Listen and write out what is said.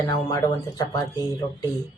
ನಾವು ಮಾಡುವಂಥ ಚಪಾತಿ, ರೊಟ್ಟಿ.